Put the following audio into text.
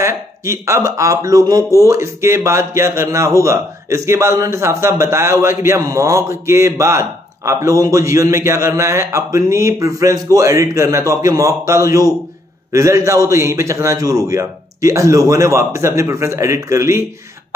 है कि अब आप लोगों को इसके बाद क्या करना होगा। इसके बाद उन्होंने साफ साफ बताया हुआ है कि भैया मॉक के बाद आप लोगों को जीवन में क्या करना है, अपनी प्रेफरेंस को एडिट करना है। तो आपके मॉक का तो जो रिजल्ट था वो तो यहीं पे चकनाचूर हो गया कि लोगों ने वापस अपनी प्रेफरेंस एडिट कर ली।